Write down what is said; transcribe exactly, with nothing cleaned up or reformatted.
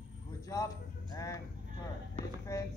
Good job. And turn. Face the fence.